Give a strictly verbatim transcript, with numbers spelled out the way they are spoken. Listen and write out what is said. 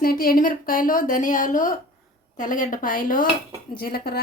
ఎండుమిరపకాయలు, ధనియాలు, తెల్లగడ్డపాయలు, జీలకర్ర.